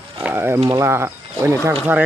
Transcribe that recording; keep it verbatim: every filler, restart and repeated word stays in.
Mola weni thang thare.